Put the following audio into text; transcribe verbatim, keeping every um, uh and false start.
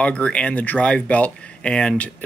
Auger and the drive belt, and